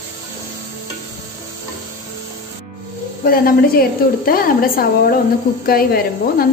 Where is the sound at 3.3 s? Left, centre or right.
Left.